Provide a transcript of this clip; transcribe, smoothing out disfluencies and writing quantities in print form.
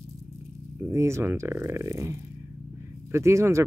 These ones are ready. But these ones are